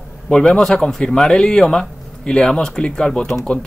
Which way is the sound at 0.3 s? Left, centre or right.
Centre.